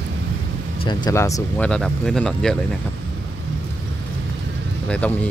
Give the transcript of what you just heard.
ชานชาลาสูงกว่าระดับพื้นถนนเยอะเลยนะครับ เลยต้องมี